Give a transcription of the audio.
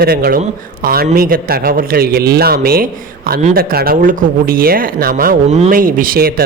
மந்திரங்களும் ஆன்மீக தகவல்கள் எல்லாமே அந்த கடவுளுக்கு கூடிய நாம் உண்மை விஷயத்தை.